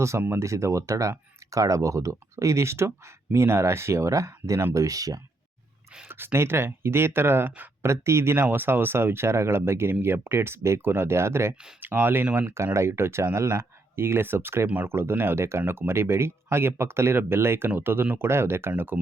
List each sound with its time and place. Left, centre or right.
0.2 s speech: right
6.1 s speech: right
7.9 s speech: right